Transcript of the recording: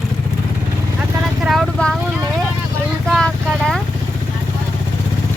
అక్కడ క్రౌడ్ బాగుండే. ఇంకా అక్కడ.